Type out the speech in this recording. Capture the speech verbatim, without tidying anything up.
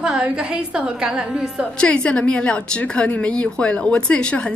款，还有一个黑色和橄榄绿色。这一件的面料只可你们意会了，我自己是很。